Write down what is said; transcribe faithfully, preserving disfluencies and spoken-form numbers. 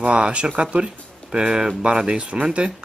Shortcut-uri pe bara de instrumente.